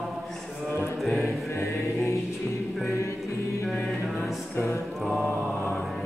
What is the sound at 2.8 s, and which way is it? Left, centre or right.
Music, left.